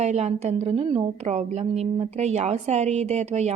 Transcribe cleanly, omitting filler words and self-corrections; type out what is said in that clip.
ಇಲ್ಲ ಅಂತಂದ್ರೂ no problem. ನಿಮ್ಮ ಹತ್ರ ಯಾವ ಸ್ಯಾರಿ ಇದೆ ಅಥವಾ ಯಾವ.